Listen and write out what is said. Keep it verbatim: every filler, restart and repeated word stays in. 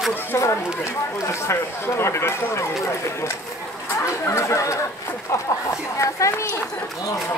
やさみ。